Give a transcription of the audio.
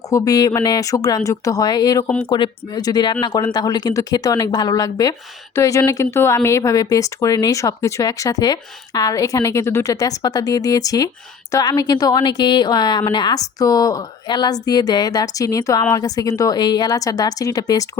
খুবই মানে সুঘ্রাণযুক্ত হয়। এরকম করে যদি রান্না করেন তাহলে কিন্তু খেতে অনেক ভালো লাগবে। তো এই জন্য কিন্তু আমি এইভাবে পেস্ট করে নিই সব কিছু একসাথে। আর এখানে কিন্তু দুইটা তেজপাতা দিয়ে দিয়েছি। তো আমি কিন্তু অনেকেই মানে আস্ত এলাচ দিয়ে দেয় দারচিনি, তো আমার কাছে কিন্তু এই এলাচ আর দারচিনিটা পেস্ট।